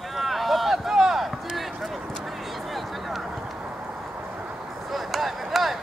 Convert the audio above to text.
Попадай! Все, играем, играем!